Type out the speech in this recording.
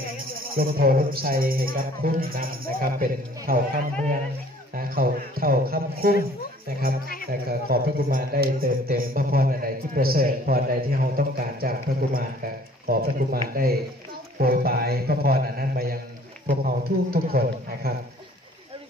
ร่มโพธิ์ร่มไทรให้กับคุ้มนำนะครับ เป็นเฒ่าคำเมืองนะ เฒ่าคำคุ้มนะครับ และก็ขอพระกุมารได้เติมเต็มพระพรอันใดที่ประเสริฐ พรใดที่เราต้องการจากพระกุมาร ก็ขอพระกุมารได้โปรยปรายพระพรอันนั้นมายังพวกเราทุกๆ คนนะครับ